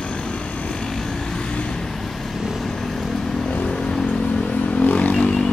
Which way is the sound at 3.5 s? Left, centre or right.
Centre.